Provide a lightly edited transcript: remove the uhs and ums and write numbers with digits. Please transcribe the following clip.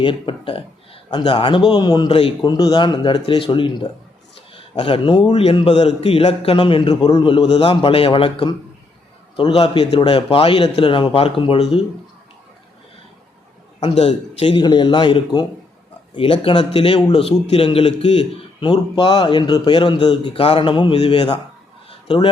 ஏற்பட்ட அந்த அனுபவம் ஒன்றை கொண்டுதான் அந்த இடத்திலே சொல்கின்றார். ஆக நூல் என்பதற்கு இலக்கணம் என்று பொருள் கொள்வதுதான் பழைய வழக்கம். தொல்காப்பியத்தினுடைய பாயிரத்தில் நம்ம பார்க்கும் பொழுது அந்த செய்திகளை எல்லாம் இருக்கும். இலக்கணத்திலே உள்ள சூத்திரங்களுக்கு நூற்பா என்று பெயர் வந்ததற்கு காரணமும் இதுவே தான்.